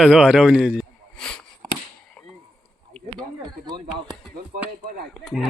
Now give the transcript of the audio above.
हरवणी.